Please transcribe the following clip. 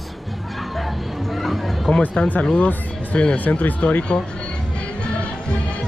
¿Cómo están? Saludos. Estoy en el centro histórico.